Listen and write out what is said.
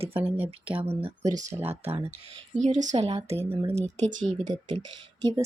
പ്രതിഫലം ലഭിക്കാവുന്ന ഒരു സ്വലാത്താണ്. ഈ ഒരു സ്വലാത്ത് നമ്മൾ നിത്യജീവിതത്തിൽ ദിവസം.